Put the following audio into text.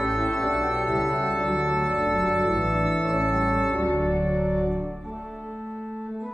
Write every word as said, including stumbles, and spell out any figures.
(no speech)